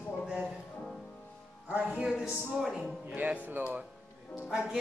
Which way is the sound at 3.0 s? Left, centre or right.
Right.